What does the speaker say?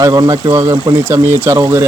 साहेबांना किंवा कंपनीच्या मी HR वगैरे.